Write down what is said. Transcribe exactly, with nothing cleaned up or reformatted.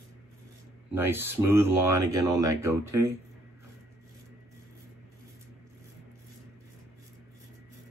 Nice smooth line again on that goatee.